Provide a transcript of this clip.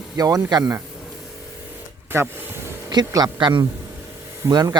ย้อนกันน่ะ กับ คิดกลับกัน เหมือนกับ